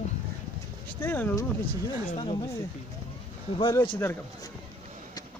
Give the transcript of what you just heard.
شته نو روح چې یو نستانه مې موبایل چې درکم.